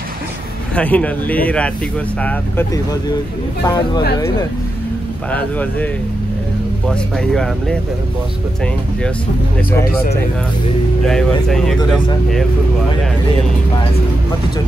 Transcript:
Finally रातिको 7 कति बज्यो, 5 बज्यो होइन, 5 बजे बस पाइयो हामीले। तर बसको चाहिँ जस ड्राइभर चाहिँ एकदम हेल्पफुल भएर हामी कतिचोटि।